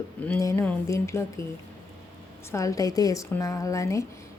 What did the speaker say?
నేను దీంట్లోకి సాల్ట్ అయితే వేసుకున్నా. అలానే.